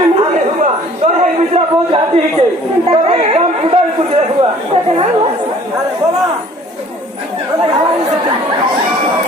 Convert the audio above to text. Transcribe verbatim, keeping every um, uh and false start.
ଆରେ ହୁଆ, ତୋର ଲାଗି ବିଚରା ବହୁତ ଘାଟି ହେଇଛେ, ତୋର ଲାଗି କାମ କୁଟା ବି କରୁছে ହୁଆ। ଆରେ ବାବା, ତୋର ଲାଗି।